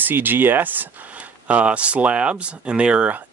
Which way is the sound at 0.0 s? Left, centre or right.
Right.